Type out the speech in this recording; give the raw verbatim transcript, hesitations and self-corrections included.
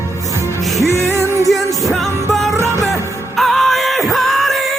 긴긴 찬바람에 아예.